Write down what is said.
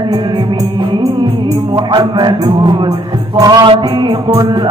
Muhammadun Sadiqul.